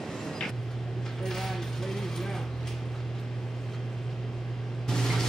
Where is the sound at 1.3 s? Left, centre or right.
Centre.